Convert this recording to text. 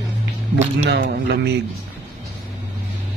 Bugnaw ang lamig.